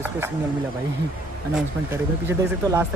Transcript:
इसको सिग्नल मिला भाई, अनाउंसमेंट करे। पीछे देख सकते हो लास्ट।